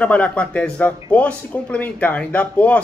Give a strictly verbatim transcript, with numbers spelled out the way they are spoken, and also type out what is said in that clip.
Trabalhar com a tese da posse complementar e da posse.